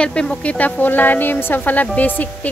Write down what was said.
Helpem olketa fo lanim samfala basic